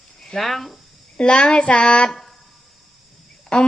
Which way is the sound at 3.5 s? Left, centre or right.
Left.